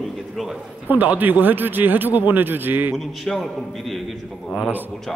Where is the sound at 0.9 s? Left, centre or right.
Right.